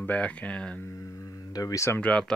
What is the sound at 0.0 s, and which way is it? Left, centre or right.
Speech, left.